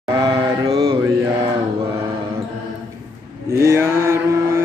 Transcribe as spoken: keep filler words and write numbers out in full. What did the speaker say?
Yawa. Yaro.